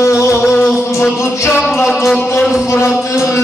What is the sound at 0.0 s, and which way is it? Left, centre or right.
Music, left.